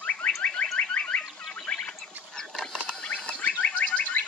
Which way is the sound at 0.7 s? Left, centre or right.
Left.